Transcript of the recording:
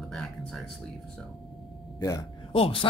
The back inside a sleeve. So. Yeah. Oh,